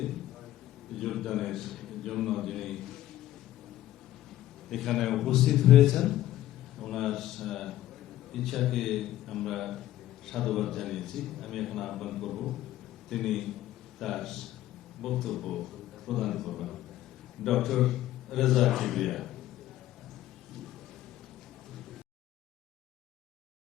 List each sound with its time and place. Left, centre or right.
0.9 s a man's voice: centre
4.7 s a man's voice: centre